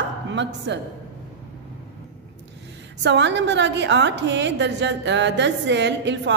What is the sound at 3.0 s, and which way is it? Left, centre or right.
A woman's voice, right.